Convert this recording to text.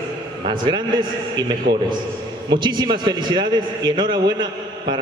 Más grandes y mejores. Muchísimas felicidades y enhorabuena para.